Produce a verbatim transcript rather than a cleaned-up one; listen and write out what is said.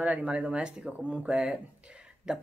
L'animale domestico comunque da